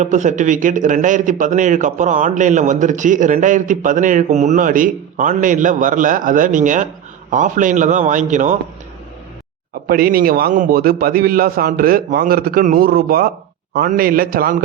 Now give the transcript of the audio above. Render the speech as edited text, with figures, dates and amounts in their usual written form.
பிறப்பு சர்டிஃபிகேட் 2017க்கு அப்புறம் ஆன்லைனில் வந்துருச்சு. 2017க்கு முன்னாடி ஆன்லைனில் வரல. அதை நீங்கள் ஆஃப்லைனில் தான் வாங்கிக்கணும். அப்படி நீங்கள் வாங்கும்போது பதிவில்லா சான்று வாங்குறதுக்கு 100 ரூபா ஆன்லைனில் சலான்.